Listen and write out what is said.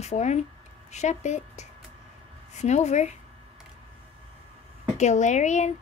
Form, Shuppet, Snover, Galarian.